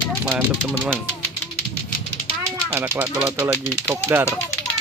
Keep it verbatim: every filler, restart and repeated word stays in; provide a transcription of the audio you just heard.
Mantap teman-teman. Anak lato-lato lagi kopdar.